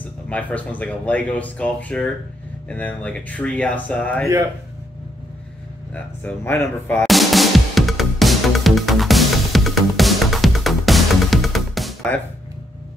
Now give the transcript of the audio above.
My first one's like a Lego sculpture, and then like a tree outside. Yep. So my number 5.